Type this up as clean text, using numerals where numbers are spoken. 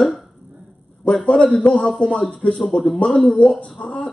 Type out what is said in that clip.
My father did not have formal education, but the man worked hard.